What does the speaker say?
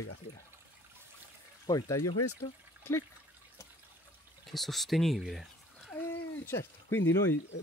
Fregatura. Poi taglio questo, clic. Che sostenibile. Certo. Quindi noi